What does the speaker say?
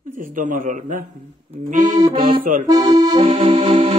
Здесь до мажор, да? Ми, до, соль.